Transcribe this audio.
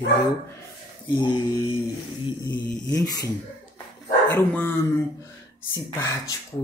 Entendeu? E enfim, era humano, simpático.